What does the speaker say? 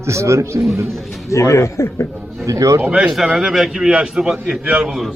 Siz garip şeydir. Bir gördüm. O 5 senede belki bir yaşlı ihtiyar buluruz.